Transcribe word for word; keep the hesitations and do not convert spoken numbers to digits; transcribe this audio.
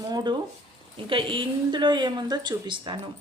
మూడు. ఇంకా ఇందులో ఏముందో చూపిస్తాను.